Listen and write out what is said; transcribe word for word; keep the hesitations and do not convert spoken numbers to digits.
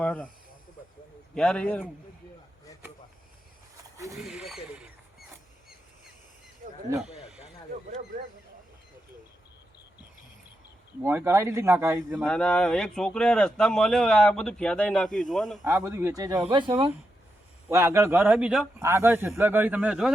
યાર યાર. લ્યો. બોય કરાવી દીધી કે ના કરાવી દીધી તમારે? ના ના, એક છોકરો રસ્તા મળ્યો, આ બધું ફેદાઈ નાખ્યું, જુઓ ને. આ બધું વેચાઈ જવા બસ હવે. ઓય, આગળ ઘર હોય બીજો? આગળ કેટલા ઘડી તમે જો.